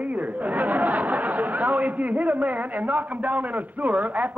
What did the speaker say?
either. Now, if you hit a man and knock him down in a sewer, that's